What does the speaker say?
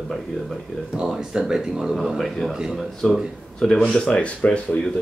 Bite here, bite here. Oh, it start biting all over. Bite here. Okay. So that one just now I expressed for you.